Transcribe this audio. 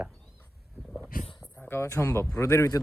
থাকা অসম্ভব রোদের ভিতরে।